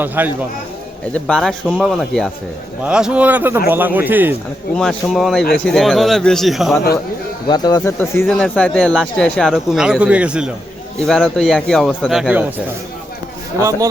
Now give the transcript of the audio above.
Size বাজার। এই যে বাড়ার সম্ভাবনা কি আছে? বাড়ার সম্ভাবনা তো বলা কঠিন। মানে কমার সম্ভাবনাই বেশি দেখা যাচ্ছে। বেশি হয়। গত বছর তো সিজনের চাইতে লাস্টে এসে আরো কমে গেছে। আরো কমে গেছিল। এবারও তো একই অবস্থা দেখা যাচ্ছে। একই অবস্থা। এবার।